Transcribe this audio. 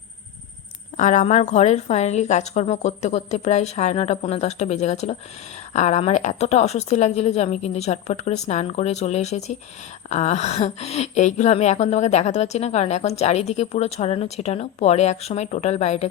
আর আমার ঘরের ফাইনালি কাজকর্ম করতে করতে প্রায় 9:30 9:45 বেজে গেছিলো। আর আমার এতটা অস্বস্তি লাগছিলো যে আমি কিন্তু ঝটপট করে স্নান করে চলে এসেছি। এইগুলো আমি এখন তোমাকে দেখাতে পারছি না, কারণ এখন চারিদিকে পুরো ছড়ানো ছেটানো। পরে এক সময় টোটাল বাড়িটা।